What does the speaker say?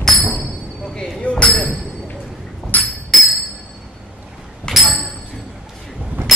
Okay, new rhythm.